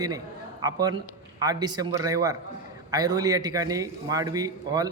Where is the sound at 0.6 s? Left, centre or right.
Centre.